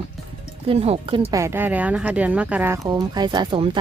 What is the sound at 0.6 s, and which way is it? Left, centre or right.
Speech, right.